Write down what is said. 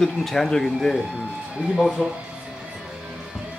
좀 제한적인데 여기 막 저.